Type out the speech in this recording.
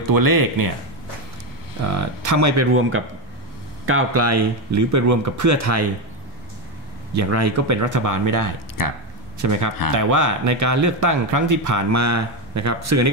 ตัวเลขเนี่ย ถ้าไม่ไปรวมกับ ก้าวไกลหรือไปรวมกับเพื่อไทย อย่างไรก็เป็นรัฐบาลไม่ได้ ใช่ไหมครับแต่ว่าในการเลือกตั้งครั้งที่ผ่านมานะครับซึ่งอันนี้